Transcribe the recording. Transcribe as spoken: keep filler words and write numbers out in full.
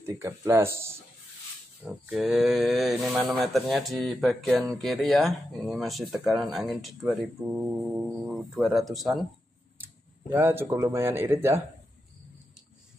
tiga belas. Oke, ini manometernya di bagian kiri ya. Ini masih tekanan angin di dua ribu dua ratusan. Ya, cukup lumayan irit ya.